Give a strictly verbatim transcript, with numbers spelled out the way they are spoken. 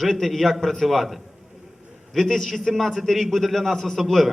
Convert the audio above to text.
Жити і як працювати. дві тисячі сімнадцятий рік буде для нас особливим.